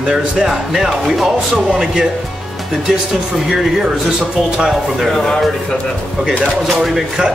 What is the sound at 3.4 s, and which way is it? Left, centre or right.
Speech, centre.